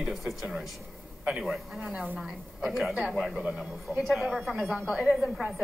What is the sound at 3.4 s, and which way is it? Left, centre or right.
Speech, centre.